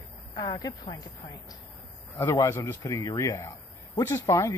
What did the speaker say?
Good point, good point. Otherwise, I'm just putting urea out, which is fine.